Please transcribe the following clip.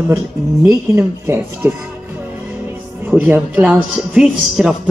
Nummer 59. Voor Jan Klaas 5 strafpunten.